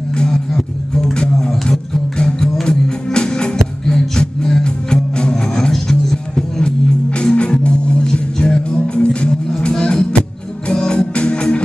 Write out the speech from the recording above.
Cenách a plechovkách od Coca-Coly. Také čudné rucho, ale až to zabolí. Môžete ho zohnať len pod rukou.